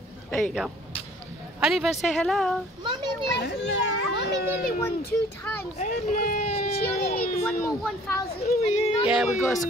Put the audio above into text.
There you go. Oliver, say hello. Mommy nearly won two times. She only needed one more 1,000. Yeah, we go.